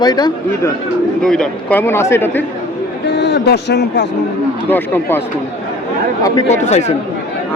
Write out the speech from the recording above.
ভাইটা? দুই দাঁত। দুই দাঁত। কয় মণ আছে এটাতে? 10 কম 5 মণ। 10 কম 5 মণ। আপনি কত চাইছেন?